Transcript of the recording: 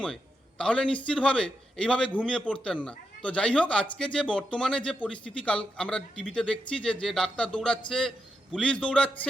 তাহলে নিশ্চিতভাবে এইভাবে ঘুমিয়ে পড়তেন না। তো যাই হোক, আজকে যে বর্তমানে যে পরিস্থিতি, কাল আমরা টিভিতে দেখছি যে ডাক্তার দৌড়াচ্ছে, পুলিশ দৌড়াচ্ছে।